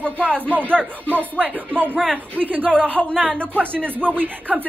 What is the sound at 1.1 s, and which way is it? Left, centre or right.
Speech, right.